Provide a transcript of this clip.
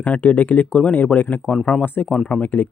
এখানে ট্রেডে ক্লিক করবেন, এরপর এখানে কনফার্ম আছে, কনফার্মে ক্লিক।